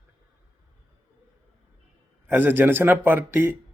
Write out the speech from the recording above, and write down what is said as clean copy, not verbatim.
As a Janasena party.